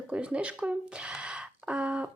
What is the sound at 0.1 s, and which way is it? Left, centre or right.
Speech, right.